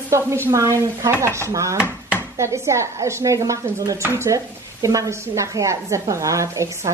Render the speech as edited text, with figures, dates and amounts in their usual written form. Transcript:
Ist doch nicht mein Kaiserschmarrn. Das ist ja schnell gemacht in so eine Tüte. Den mache ich nachher separat extra.